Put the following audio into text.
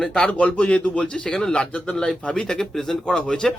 তার গল্প যেহেতু বলছে সেখানে larger than life ভাবেই তাকে প্রেজেন্ট করা হয়েছে।